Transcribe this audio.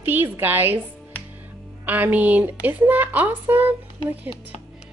These guys. I mean, isn't that awesome? Look at.